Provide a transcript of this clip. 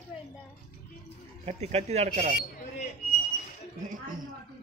కత్తి కత్తి దడకరా.